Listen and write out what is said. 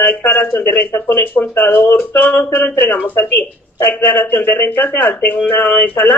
Declaración de renta con el contador, todo se lo entregamos al día. La declaración de renta se hace una vez al